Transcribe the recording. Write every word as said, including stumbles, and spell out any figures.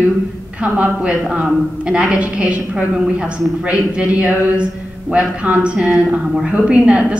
Come up with um, an ag education program. We have some great videos, web content. Um, we're hoping that this